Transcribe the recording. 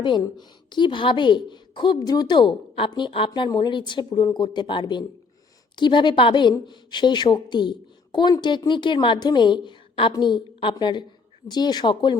পারবেন, কিভাবে খুব দ্রুত আপনি আপনার মনের ইচ্ছে পূরণ করতে পারবেন, কিভাবে পাবেন সেই শক্তি, কোন টেকনিকের মাধ্যমে আপনি আপনার যে সকল।